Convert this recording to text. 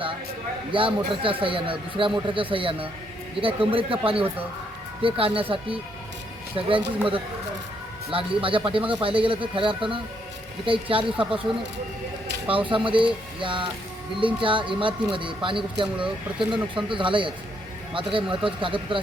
या मोटरच्या सहाय्यानं, दुसऱ्या मोटरच्या सहाय्यानं जे काही कमरेइतकं पाणी होतं ते काढण्यासाठी सगळ्यांचीच मदत लागली. माझ्या पाठीमागं पाहिलं गेलं तर खऱ्या अर्थानं जे काही 4 दिवसापासून पावसामध्ये या बिल्डिंगच्या इमारतीमध्ये पाणी घुसल्यामुळं प्रचंड नुकसान तर झालं आहेच, मात्र काही महत्त्वाचे कागदपत्र.